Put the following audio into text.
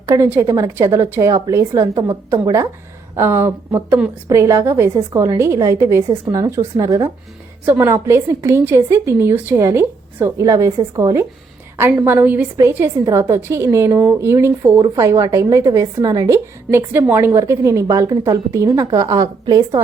ఎక్కడి నుంచి అయితే మనకి చెదలు వచ్చాయో ఆ ప్లేస్లో అంతా మొత్తం కూడా మొత్తం స్ప్రే లాగా వేసేసుకోవాలండి. ఇలా అయితే వేసేసుకున్నాను, చూస్తున్నారు కదా. సో మనం ఆ ప్లేస్ని క్లీన్ చేసి దీన్ని యూస్ చేయాలి. సో ఇలా వేసేసుకోవాలి. అండ్ మనం ఇవి స్ప్రే చేసిన తర్వాత వచ్చి నేను ఈవినింగ్ 4-5 ఆ టైంలో అయితే వేస్తున్నానండి. Next day morning వరకు అయితే నేను ఈ బాల్కనీ తలుపు తీయను, నాకు ఆ ప్లేస్తో.